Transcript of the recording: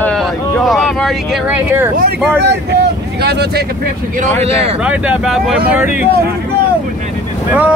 My God. Come on, Marty, get right here. Marty. If you guys want to take a picture, get over there. Ride that bad boy, Marty. Go, go.